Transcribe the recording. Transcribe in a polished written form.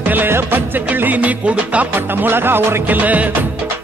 பச்சை கிளி நீ கொடுத்தா பட்ட மிளகா உரைக்கல.